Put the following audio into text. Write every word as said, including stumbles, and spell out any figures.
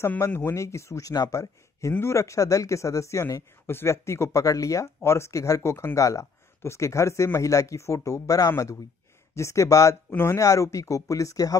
संबंध होने की सूचना पर हिंदू रक्षा दल के सदस्यों ने उस व्यक्ति को पकड़ लिया और उसके घर को खंगाला तो उसके घर से महिला की फोटो बरामद हुई, जिसके बाद उन्होंने आरोपी को पुलिस के।